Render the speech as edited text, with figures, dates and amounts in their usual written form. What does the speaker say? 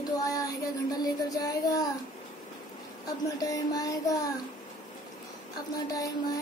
तो आया है क्या घंटा लेकर जाएगा? अपना टाइम आएगा, अपना टाइम।